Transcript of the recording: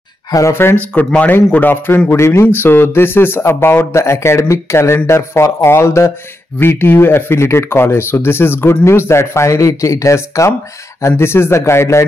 Hello friends, good morning, good afternoon, good evening. So this is about the academic calendar for all the VTU affiliated college. So this is good news that finally it has come, and this is the guideline.